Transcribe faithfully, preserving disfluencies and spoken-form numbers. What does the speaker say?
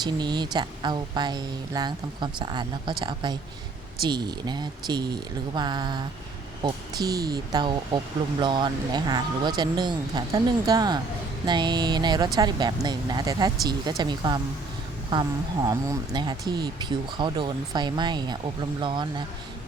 ชิ้นนี้จะเอาไปล้างทำความสะอาดแล้วก็จะเอาไป จี่นะจี่หรือว่า อบที่เตาอบลมร้อนนะคะหรือว่าจะนึ่งค่ะ ถ้านึ่งก็ในในรสชาติอีกแบบหนึ่งนะ แต่ถ้าจี่ก็จะมีความความหอมนะคะที่ผิวเขาโดนไฟไหม้อบลมร้อนนะ